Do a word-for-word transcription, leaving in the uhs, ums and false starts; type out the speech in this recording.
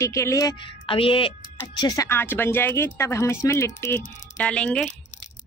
के लिए। अब ये अच्छे से आंच बन जाएगी तब हम इसमें लिट्टी डालेंगे।